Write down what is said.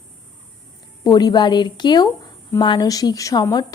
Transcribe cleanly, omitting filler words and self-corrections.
পরিবারের কেউ মানসিক সমর্থন।